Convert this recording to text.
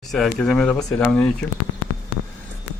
Herkese merhaba, selamünaleyküm.